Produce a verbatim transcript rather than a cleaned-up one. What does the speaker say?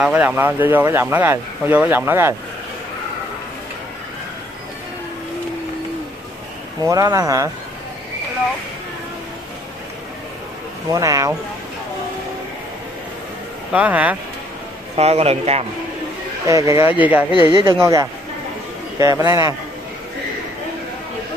Cái dòng đó, cho vô cái dòng đó coi, con vô cái dòng đó coi. Mua đó đó hả? Mua nào? Đó hả? Thôi con đừng cầm. Cái, cái, cái gì kìa, cái gì dưới chân con kìa. Kìa bên đây nè.